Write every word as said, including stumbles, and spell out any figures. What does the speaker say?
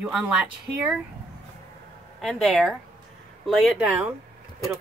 You unlatch here and there, lay it down. It'll